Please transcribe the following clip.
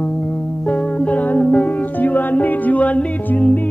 That I need you, I need you, I need you, need.